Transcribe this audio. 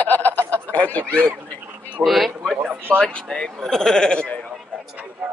That's a good name. What the fudge?